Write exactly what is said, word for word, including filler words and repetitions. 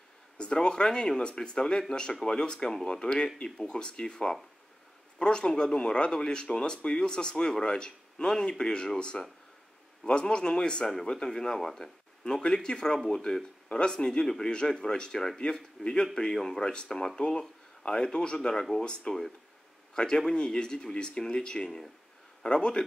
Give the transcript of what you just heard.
Здравоохранение у нас представляет наша Ковалевская амбулатория и Пуховский ФАП. В прошлом году мы радовались, что у нас появился свой врач, но он не прижился. Возможно, мы и сами в этом виноваты. Но коллектив работает. Раз в неделю приезжает врач-терапевт, ведет прием врач-стоматолог, а это уже дорогого стоит. Хотя бы не ездить в Лиски на лечение. Работает.